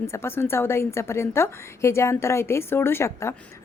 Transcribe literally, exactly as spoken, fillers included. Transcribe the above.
इंचापासून चौदा इंचापर्यंत हे जे अंतर आहे ते सोडू शकता.